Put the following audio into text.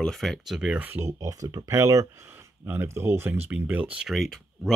Effects of airflow off the propeller, and if the whole thing's been built straight.